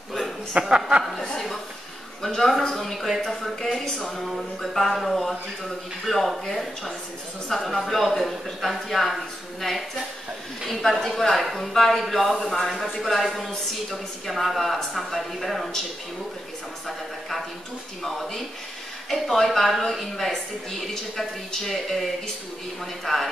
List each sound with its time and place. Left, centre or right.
0.5 s speech: right
2.2 s a man's voice: centre
18.0 s a man's voice: centre
23.1 s a man's voice: centre